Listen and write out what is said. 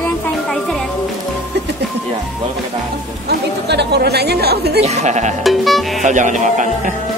Hand sanitizer ya? Iya, boleh pakai tangan. Om, itu ada coronanya nggak, Om? Asal jangan dimakan.